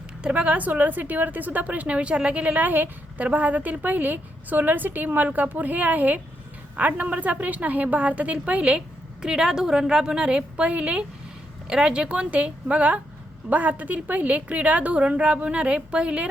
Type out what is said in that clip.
तर बघा, सोलर सिटीवरती सुद्धा प्रश्न विचारला गेलेला आहे. तर भारतातील पहिली सोलर सिटी मलकापूर हे आहे. 8 नंबरचा प्रश्न आहे, भारतातील पहिले क्रीडा धोरण राबवणारे पहिले राज्य कोणते? बघा, भारतातील पहिले क्रीडा धोरण राबवणारे पहिले